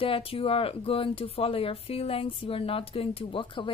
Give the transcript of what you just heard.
that you are going to follow your feelings, you are not going to walk away.